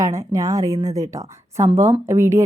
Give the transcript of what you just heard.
ആണ് ഞാൻ അറിയുന്നത് കേട്ടോ. സംഭവം വീഡിയോ.